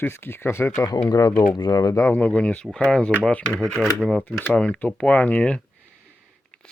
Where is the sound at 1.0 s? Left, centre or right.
Left.